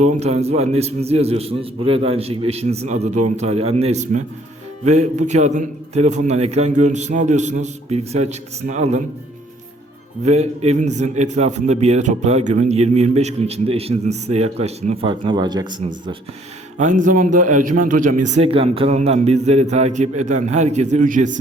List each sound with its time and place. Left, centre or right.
0.0 s a man's voice: right
10.2 s a man's voice: right
16.7 s a man's voice: right